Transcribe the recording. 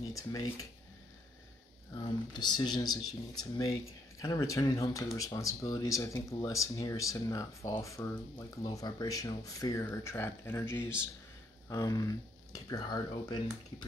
Need to make, decisions that you need to make, kind of returning home to the responsibilities. I think the lesson here is to not fall for like low vibrational fear or trapped energies. Keep your heart open, keep